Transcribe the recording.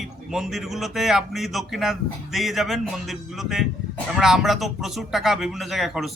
মন্দিরগুলোতে আপনি দক্ষিণা দিয়ে যাবেন, মন্দিরগুলোতে আমরা তো প্রচুর টাকা বিভিন্ন জায়গায় খরচ।